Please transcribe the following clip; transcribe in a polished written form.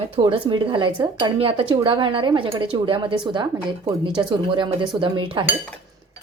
थोडंच मीठ घालायचं, कारण मी आता चिवडा घालणार आहे. माझ्याकडे चिवड्यामध्ये सुद्धा, म्हणजे फोडणीच्या चुरमुऱ्यामध्ये सुद्धा मीठ आहे.